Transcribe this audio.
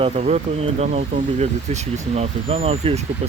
Дата виготовлення даного автомобіля 2018. Дану автівочку.